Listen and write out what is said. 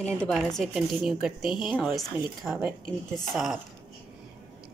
दोबारा से कंटिन्यू करते हैं और इसमें लिखा हुआ है इंतसाब।